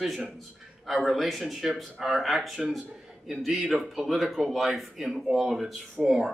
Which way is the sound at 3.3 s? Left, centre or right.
Centre.